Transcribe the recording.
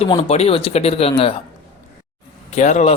3 படியை வச்சு கட்டியிருக்காங்க. கேரளா.